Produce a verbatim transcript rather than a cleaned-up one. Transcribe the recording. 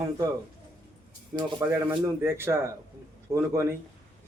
తో మేము ఒక పదిహేడు మంది దీక్ష పూనుకొని.